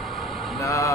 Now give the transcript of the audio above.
No.